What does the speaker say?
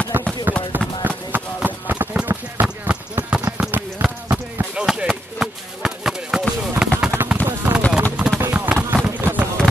No shade.